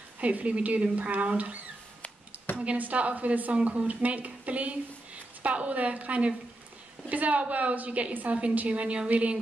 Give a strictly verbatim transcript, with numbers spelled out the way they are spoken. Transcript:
Hopefully we do them proud. We're gonna start off with a song called Make Believe. It's about all the kind of bizarre worlds you get yourself into when you're really